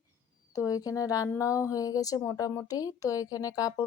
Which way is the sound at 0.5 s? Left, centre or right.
Left.